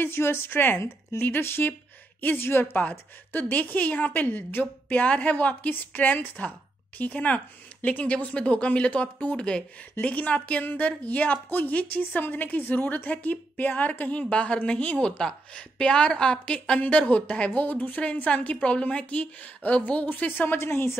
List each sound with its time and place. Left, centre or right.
0.0 s speech: left
3.3 s a woman's voice: left
14.3 s a woman's voice: left
17.6 s a woman's voice: left
20.2 s a woman's voice: left
20.5 s speech: left